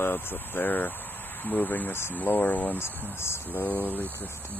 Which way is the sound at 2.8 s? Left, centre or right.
Left.